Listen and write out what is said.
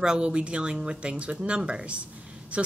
We'll be dealing with things with numbers. So